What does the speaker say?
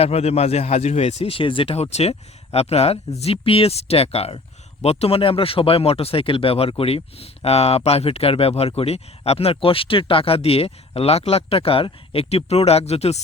আপনাদের মাঝে হাজির হয়েছি, সে যেটা হচ্ছে আপনার জিপিএস ট্র্যাকার। বর্তমানে আমরা সবাই মোটরসাইকেল ব্যবহার করি, প্রাইভেট কার ব্যবহার করি। আপনার কষ্টের টাকা দিয়ে লাখ লাখ টাকার একটি প্রোডাক্ট যদি